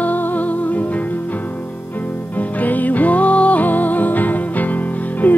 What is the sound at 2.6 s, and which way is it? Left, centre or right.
Music, left.